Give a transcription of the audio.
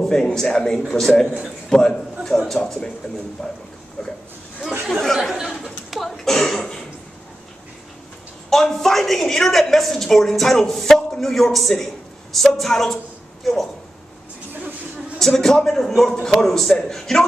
Things at me, per se, but come talk to me and then buy a book. Okay. On finding an internet message board entitled Fuck New York City, subtitled, You're Welcome. To the commenter from North Dakota who said, you know